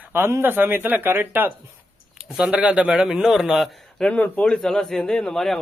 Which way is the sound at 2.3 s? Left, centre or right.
Centre.